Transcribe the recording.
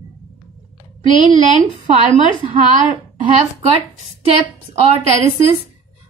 Plain land farmers have cut steps or terraces.